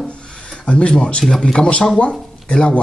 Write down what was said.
Al mismo, si le aplicamos agua, el agua